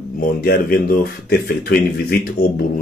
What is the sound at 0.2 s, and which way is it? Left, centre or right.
Speech, left.